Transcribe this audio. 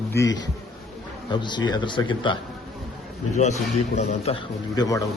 ಸುದ್ದಿ ಹಬ್ಬಿಸಿ ಎದುರ್ಸೋಕ್ಕಿಂತ ನಿಜವಾದ ಸುದ್ದಿ ಕೊಡೋಣ ಅಂತ ಒಂದು ವಿಡಿಯೋ ಮಾಡೋ.